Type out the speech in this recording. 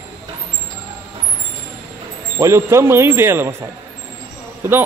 Olha o tamanho dela, moçada. Deixa eu dar